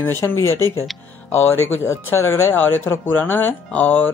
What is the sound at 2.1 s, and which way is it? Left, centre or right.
Speech, left.